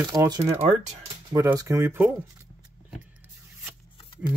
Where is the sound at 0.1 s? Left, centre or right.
Centre.